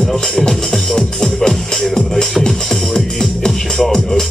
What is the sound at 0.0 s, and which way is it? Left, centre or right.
Music, centre.